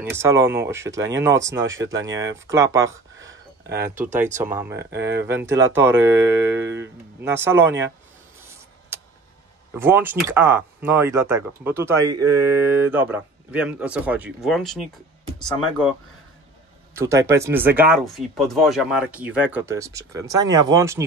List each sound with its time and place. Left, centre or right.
0.1 s speech: centre
1.6 s speech: right
2.0 s speech: centre
3.3 s a sound: right
3.8 s speech: centre
4.9 s speech: right
5.2 s speech: centre
8.9 s a sound: centre
9.8 s speech: centre
16.9 s speech: centre